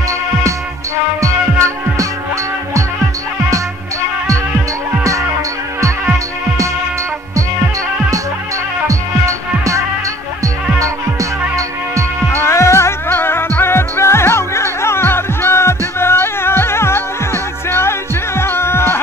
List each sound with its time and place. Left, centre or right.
1.2 s music: right
8.8 s music: right
10.8 s hum: right
12.4 s music: left